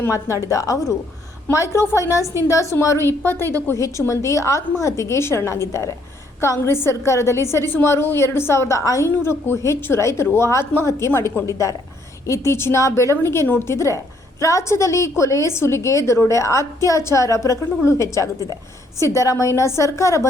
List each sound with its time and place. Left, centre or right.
0.1 s a woman's voice: left
1.5 s speech: left
2.0 s a woman's voice: left
3.8 s a woman's voice: left
9.2 s speech: left
11.4 s a woman's voice: left